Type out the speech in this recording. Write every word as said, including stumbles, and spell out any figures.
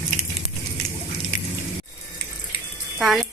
తాలింపు.